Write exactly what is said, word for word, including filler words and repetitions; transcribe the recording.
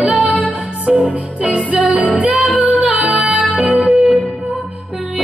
Love, sweet taste of the devil, no, I can't be far from you.